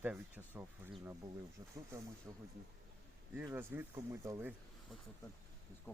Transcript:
9 часов рівно були вже тут, а ми сьогодні. І розмітку ми дали ось так піском.